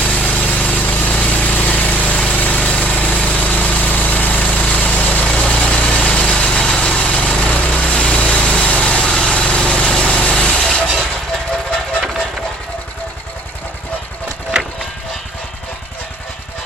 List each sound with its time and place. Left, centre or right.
0.0 s vehicle: left